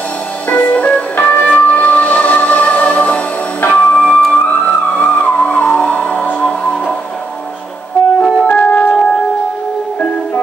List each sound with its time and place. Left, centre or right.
0.5 s music: left
8.2 s music: left